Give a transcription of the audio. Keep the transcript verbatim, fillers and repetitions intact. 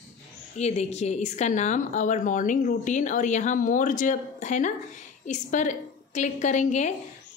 ये देखिए इसका नाम our morning routine, और यहाँ मोर जो है ना, इस पर क्लिक करेंगे।